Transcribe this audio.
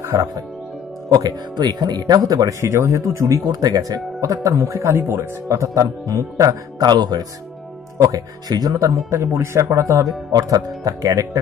খারাপ হয়। ওকে, তো এখানে এটা হতে পারে সে যেহেতু চুরি করতে গেছে, অর্থাৎ তার মুখে কালি পড়েছে, অর্থাৎ তার মুখটা কালো হয়েছে। ওকে, সেই জন্য তার মুখটাকে পরিষ্কার করাতে হবে, অর্থাৎ তার ক্যারেক্টার।